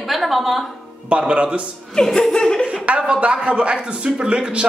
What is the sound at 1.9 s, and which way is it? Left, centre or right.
Speech, centre.